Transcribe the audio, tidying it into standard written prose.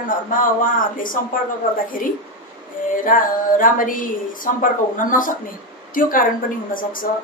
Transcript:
कारणहरूमा उहाँहरूले सम्पर्क गर्दाखेरि राम्ररी सम्पर्क हुन नसक्ने त्यो कारण पनि हुनसक्छ।